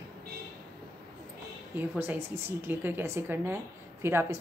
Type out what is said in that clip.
A4 size की seat लेकर कैसे करना है। फिर आप इस।